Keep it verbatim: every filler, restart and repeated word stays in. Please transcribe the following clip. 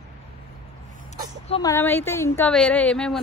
So మనమైతే ఇంకా వేరే ఏమేమి.